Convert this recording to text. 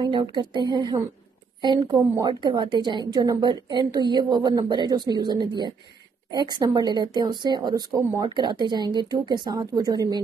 Find out करते हैं। हम n को मॉड करवाते जाएं, जो नंबर n तो ये वो नंबर है जो उसने यूज़र ने दिया है, x number ले लेते हैं उससे और उसको मॉड कराते जाएंगे 2 के साथ, वो जो रिमेन।